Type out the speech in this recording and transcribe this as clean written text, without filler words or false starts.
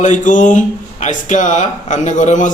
আলাইকুম। আজকা আন্নে ঘরের মাঝে।